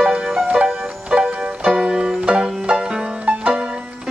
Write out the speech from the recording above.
(no speech)